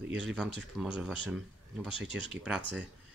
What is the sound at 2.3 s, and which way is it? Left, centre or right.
Speech, centre.